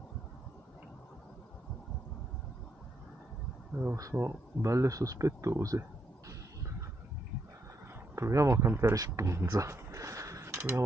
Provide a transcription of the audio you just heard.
Sono belle sospettose. Proviamo a cambiare spunza. Proviamo.